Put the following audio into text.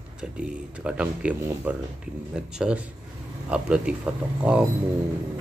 Jadi kadang dia mengumbar di medsos, upload di foto kamu.